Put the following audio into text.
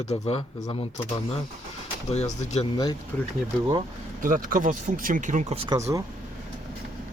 LEDowe zamontowane do jazdy dziennej, których nie było. Dodatkowo z funkcją kierunkowskazu.